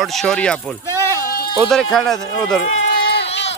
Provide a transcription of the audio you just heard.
शोरिया पुल उधर खड़ा, उधर।